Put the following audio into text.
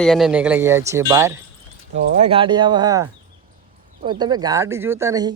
એને નીકળી ગયા છીએ બહાર. તો હવે ગાડી આવે. હા, તમે ગાડી જોતા નહીં.